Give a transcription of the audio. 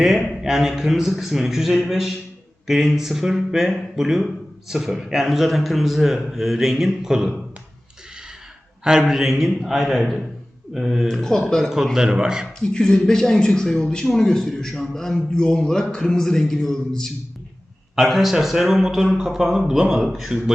Yani kırmızı kısmı 255, green 0 ve blue 0. Yani bu zaten kırmızı rengin kodu. Her bir rengin ayrı ayrı Kodları. Kodları var. 255 en yüksek sayı olduğu için onu gösteriyor şu anda. En yoğun olarak kırmızı rengini olduğumuz için. Arkadaşlar, servo motorun kapağını bulamadık. Şu